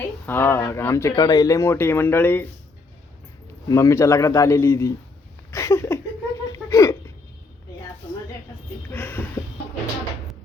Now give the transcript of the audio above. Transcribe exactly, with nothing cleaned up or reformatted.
हा, आमची कढई लय मोठी आहे मंडळी, मम्मीच्या लग्नात आलेली ती. हे असं मजा असते.